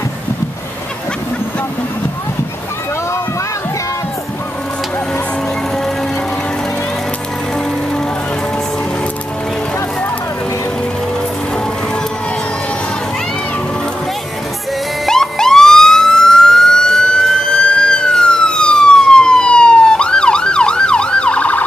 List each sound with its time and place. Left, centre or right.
15.0 s emergency vehicle: centre; by 21.6 s left